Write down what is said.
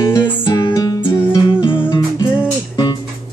Peace until I'm dead.